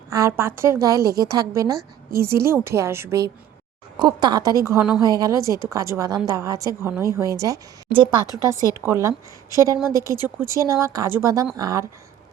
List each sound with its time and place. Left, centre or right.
0.1 s a woman's voice: centre
8.4 s a woman's voice: centre
8.7 s a woman's voice: centre